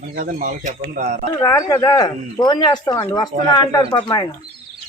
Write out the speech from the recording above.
కాదండి, మామూలుగా చెప్పండి. రారు కదా, ఫోన్ చేస్తామండి, వస్తున్నా అంటారు పాపం ఆయన.